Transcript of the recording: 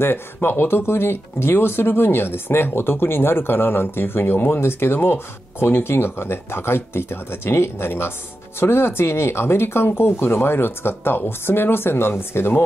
で、お得に利用する分にはですね、お得になるかななんていうふうに思うんですけども、購入金額がね、高いっていった形になります。それでは次にアメリカン航空のマイルを使ったおすすめ路線なんですけども、